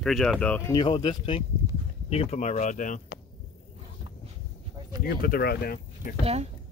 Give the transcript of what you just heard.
Great job, dog. Can you hold this, Pink? You can put my rod down. You can put the rod down. Here. Yeah.